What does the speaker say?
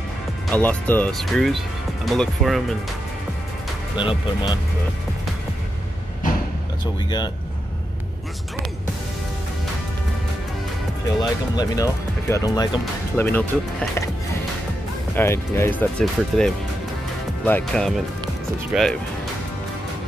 I lost the screws. I'm gonna look for them and then I'll put them on, but that's what we got. Let's go. If y'all like them, let me know. If y'all don't like them, let me know too. Alright guys, that's it for today. Like, comment, subscribe.